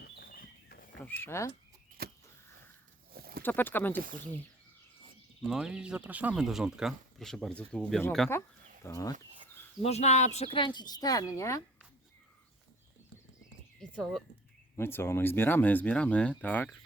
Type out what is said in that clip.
Proszę. Czapeczka będzie później. No i zapraszamy do rządka. Proszę bardzo, tu łubianka. Rządka? Tak. Można przekręcić ten, nie? I co? No i co? No i zbieramy, zbieramy, tak.